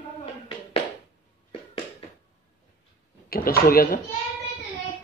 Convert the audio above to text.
क्या स्टोर किया था?